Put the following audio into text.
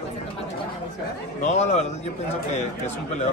No, la verdad yo pienso que es un peleador.